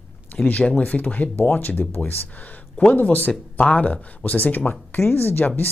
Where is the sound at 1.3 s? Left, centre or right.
Left.